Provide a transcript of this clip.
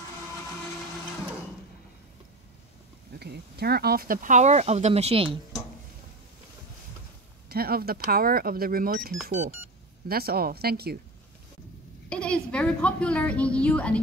Okay, turn off the power of the machine. Turn off the power of the remote control. That's all. Thank you. It is very popular in EU and